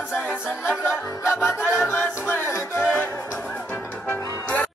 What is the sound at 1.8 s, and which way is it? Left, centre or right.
Music, left.